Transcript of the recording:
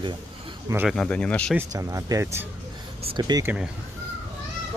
Умножать надо не на 6, а на 5 с копейками.